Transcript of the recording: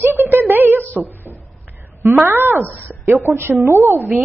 Entender isso. Mas eu continuo ouvindo.